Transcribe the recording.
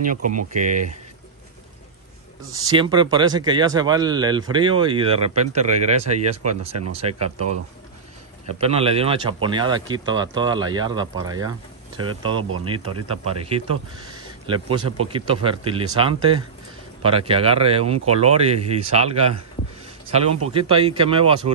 Como que siempre parece que ya se va el frío y de repente regresa y es cuando se nos seca todo. Y apenas le di una chaponeada aquí toda la yarda para allá. Se ve todo bonito ahorita parejito. Le puse poquito fertilizante para que agarre un color y salga un poquito ahí quemé basura.